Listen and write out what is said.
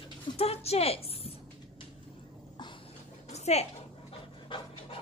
Duchess! Sit.